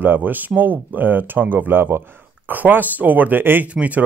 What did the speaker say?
Lava, a small tongue of lava, crossed over the 8 meter.